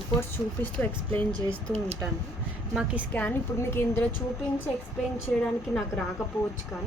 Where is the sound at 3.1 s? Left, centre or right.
Centre.